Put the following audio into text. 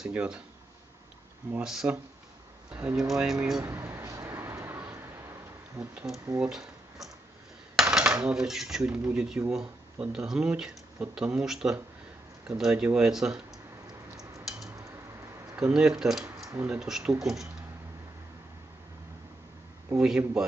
Идет масса. Одеваем ее. Вот так вот. Надо чуть-чуть будет его подогнуть, потому что когда одевается коннектор, он эту штуку выгибает.